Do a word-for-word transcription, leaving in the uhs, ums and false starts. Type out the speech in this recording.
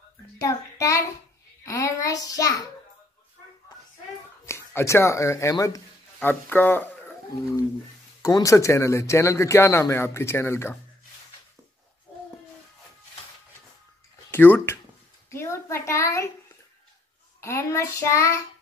Doctor Ahmad Shah. अच्छा अहमद, आपका कौन सा चैनल है? चैनल का क्या नाम है आपके चैनल का? Cute cute Pathan Ahmad Shah.